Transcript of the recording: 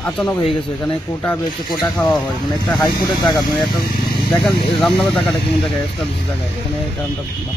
আচানক হয়ে গেছে। এখানে কোটা বেচে কোটা খাওয়া হয়, মানে একটা হাইকোর্টের জায়গা, মানে একটা দেখেন রামনগর জায়গাটা কেমন জায়গা, এস্টাবলিশ জায়গা, এখানে এটা আমরা।